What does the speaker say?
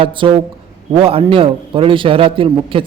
चौक व अन्य परळी शहरातील मुख्य.